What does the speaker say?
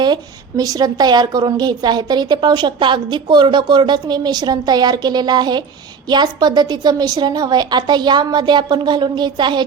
मिश्रण तयार करून घ्यायचं आहे. तर इथे पाहू शकता, अगदी कोरडं कोरडंच मी मिश्रण तयार केलेलं आहे. याच पद्धतीचं मिश्रण हवं आहे. आता यामध्ये आपण घालून घ्यायचं आहे.